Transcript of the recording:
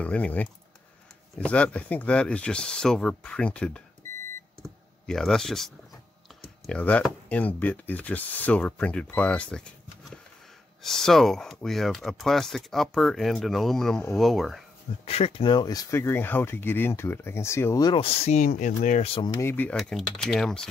Anyway, is that, I think that is just silver printed. Yeah, that's just, yeah, that end bit is just silver printed plastic. So we have a plastic upper and an aluminum lower. The trick now is figuring how to get into it. I can see a little seam in there, so maybe I can jam some